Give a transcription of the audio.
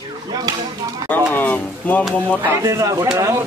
Mo, mo, mo, ta.